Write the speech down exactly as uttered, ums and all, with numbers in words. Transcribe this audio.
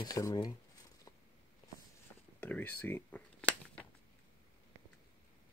Sent me the receipt.